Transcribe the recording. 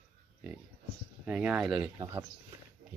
นี่ ง่ายๆเลยนะครับ